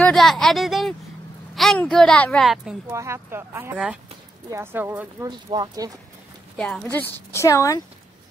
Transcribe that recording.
Good at editing and good at rapping. Well, I have to. Okay. Yeah, so we're just walking. Yeah, we're just chilling.